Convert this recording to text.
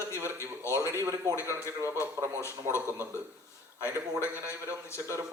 ഇവർ ഓൾറെഡി ഇവർ കോടിക്കണക്കിന് രൂപ പ്രൊമോഷൻ മുടക്കുന്നുണ്ട്. അതിന്റെ കൂടെ ഇങ്ങനെ ഇവർ ഒന്നിച്ചിട്ട് ഒരു